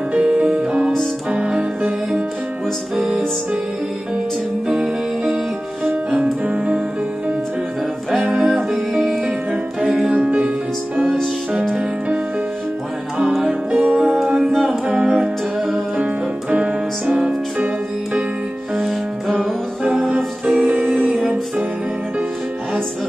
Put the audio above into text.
All smiling, was listening to me. The moon through the valley her pale rays was shedding, when I won the heart of the Rose of Tralee. Though lovely and fair as the